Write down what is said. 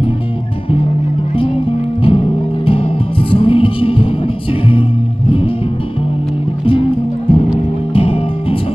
So tell me that you love me too.